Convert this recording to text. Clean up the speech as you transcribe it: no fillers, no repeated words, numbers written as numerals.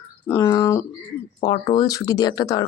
পটল ছুটি দিয়ে একটা তরকারি।